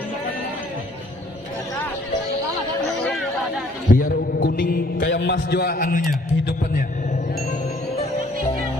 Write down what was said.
Biar kuning kayak emas jua anunya, kehidupannya.